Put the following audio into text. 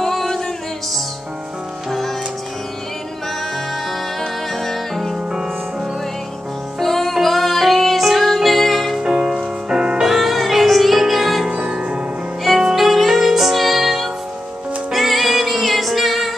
More than this, I did it my way. For what is a man? What has he got? If not himself, then he has not.